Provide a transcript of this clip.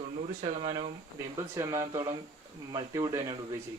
90%വും 80%-ത്തോളം multiwood തന്നെയാണ് ഉപയോഗിച്ചിരിക്കുന്നത്.